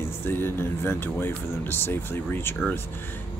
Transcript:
They didn't invent a way for them to safely reach Earth.